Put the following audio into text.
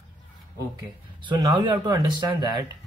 Okay, so now you have to understand that